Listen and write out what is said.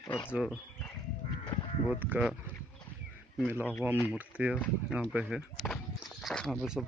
और जो बुद्ध का मिला हुआ मूर्ति यहाँ पे है। यहाँ पे सब।